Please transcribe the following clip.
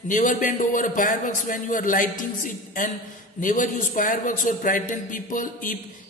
Never bend over fireworks when you are lighting it and never use fireworks or frighten people if.